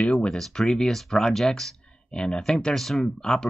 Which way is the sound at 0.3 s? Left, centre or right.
Centre.